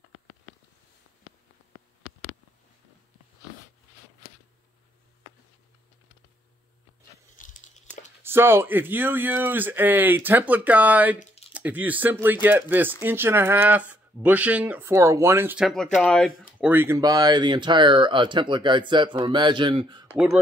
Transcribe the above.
So if you use a template guide, if you simply get this 1.5 inch bushing for a 1-inch template guide, or you can buy the entire template guide set from Imagine Woodworking.